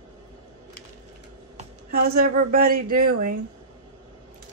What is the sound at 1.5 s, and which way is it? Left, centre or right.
Speech, right.